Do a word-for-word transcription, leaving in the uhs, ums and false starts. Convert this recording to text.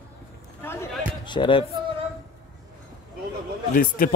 Şeref riskli.